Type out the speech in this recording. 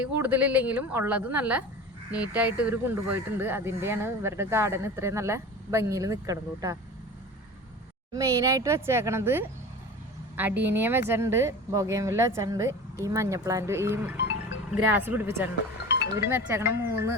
കൂടുതലില്ലെങ്കിലും ഉള്ളത് നല്ല നീറ്റായിട്ട് ഇവർ കൊണ്ടുപോയിട്ടുണ്ട്. അതിന്റെയാണ് ഇവരുടെ ഗാർഡൻ ഇത്രയും നല്ല ഭംഗിയിൽ നിൽക്കണത് കേട്ടോ. മെയിനായിട്ട് വെച്ചേക്കണത് അഡീനിയം വെച്ചിട്ടുണ്ട്, ബൊഗേൻവില്ല വെച്ചിട്ടുണ്ട്, ഈ മഞ്ഞ പ്ലാന്റ്, ഈ ഗ്രാസ് പിടിപ്പിച്ചിട്ടുണ്ട്. ഇവർ വെച്ചേക്കണ 3